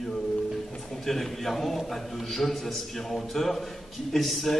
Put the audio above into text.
Confronté régulièrement à de jeunes aspirants auteurs qui essaient.